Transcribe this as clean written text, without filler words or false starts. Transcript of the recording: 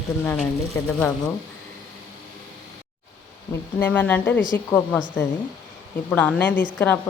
తున్నాడండి పెద్ద బాబు. మిట్టునేమన్నా అంటే రిషికి కోపం వస్తుంది. ఇప్పుడు అన్నయ్య తీసుకురా.